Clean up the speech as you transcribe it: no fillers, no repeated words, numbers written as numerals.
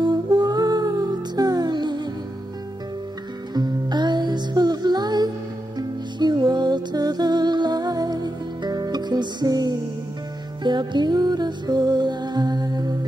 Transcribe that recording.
World turning, eyes full of light. If you alter the light, you can see your beautiful eyes.